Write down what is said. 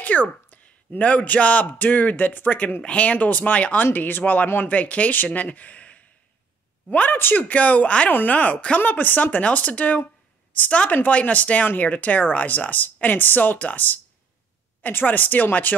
Your no job dude that frickin' handles my undies while I'm on vacation. And why don't you go, I don't know, come up with something else to do? Stop inviting us down here to terrorize us and insult us and try to steal my children.